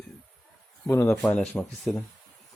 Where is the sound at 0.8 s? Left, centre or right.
Left.